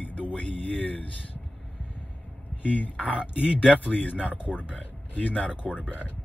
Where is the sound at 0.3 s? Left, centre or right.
Left.